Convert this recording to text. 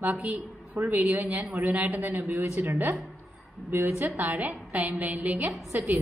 ബാക്കി full video ഞാൻ മുഴുവനായിട്ടും തന്നെ ഉപയോഗിച്ചിട്ടുണ്ട്. ഉപയോഗിച്ച് താഴെ ടൈം ലൈനിലേക്ക് സെറ്റ് ചെയ്തു.